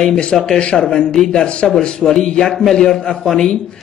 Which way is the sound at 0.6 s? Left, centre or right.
Left.